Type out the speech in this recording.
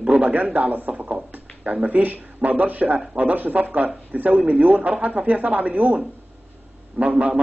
بروباجندا على الصفقات. يعني مفيش، ما أقدرش صفقة تساوي مليون أروح ادفع فيها 7 مليون. ما.